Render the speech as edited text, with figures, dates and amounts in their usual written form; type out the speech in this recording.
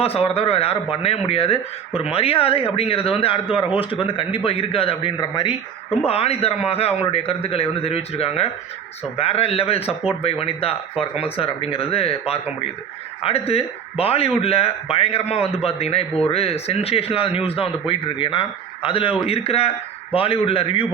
அவரை தவிர வேறு யாரும் பண்ணவே முடியாது. ஒரு மரியாதை அப்படிங்கிறது வந்து அடுத்து வர ஹோஸ்ட்டுக்கு வந்து கண்டிப்பாக இருக்காது அப்படின்ற மாதிரி ரொம்ப ஆணித்தரமாக அவங்களுடைய கருத்துக்களை வந்து தெரிவிச்சிருக்காங்க. ஸோ வேற level support by Vanitha for Kamal sir அப்படிங்கிறது பார்க்க முடியுது. அடுத்து பாலிவுட்டில் பயங்கரமாக வந்து பார்த்தீங்கன்னா இப்போ ஒரு சென்சேஷனல் நியூஸ் தான் வந்து போயிட்டுருக்கு. ஏன்னா அதில் இருக்கிற பாலிவுட்டில் ரிவ்யூ.